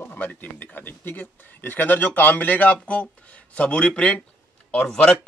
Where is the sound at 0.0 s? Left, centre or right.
Left.